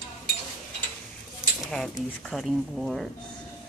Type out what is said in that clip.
They have these cutting boards.